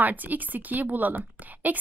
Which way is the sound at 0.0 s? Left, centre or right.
Right.